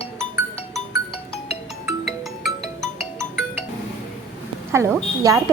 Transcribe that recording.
Hello, யார்?